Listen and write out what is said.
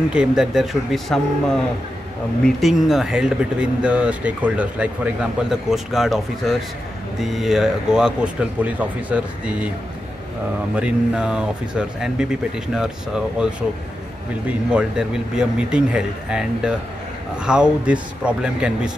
Came that there should be some meeting held between the stakeholders, like for example the Coast Guard officers, the Goa Coastal Police officers, the marine officers, and maybe petitioners also will be involved. There will be a meeting held, and how this problem can be solved.